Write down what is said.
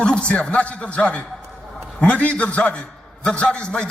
Корупція в нашій державі, новій державі, державі з Майдану.